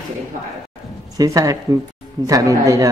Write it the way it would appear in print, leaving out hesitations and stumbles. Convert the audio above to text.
Điện thoại. Xí sai sai bên đây.